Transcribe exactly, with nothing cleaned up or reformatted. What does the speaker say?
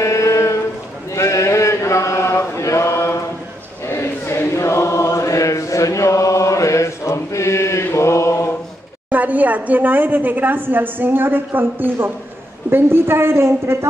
De gracia, el Señor, el Señor es contigo. María, llena eres de gracia, el Señor es contigo. Bendita eres entre todas.